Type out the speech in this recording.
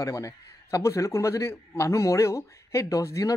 মানে। ছাপ'জ ধৰি লওক কোনোবা যদি মানুহ মৰেও, সেই 10 দিনৰ।